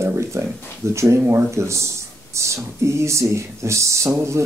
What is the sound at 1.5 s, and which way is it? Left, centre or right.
Speech, right.